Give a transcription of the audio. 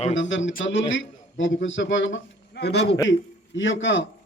అందరిని తల్లుల్ని బాబు కొంచెం బాగమ్మా. ఏ బాబు, ఈ యొక్క.